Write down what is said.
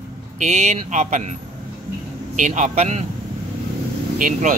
In open, in open, in close.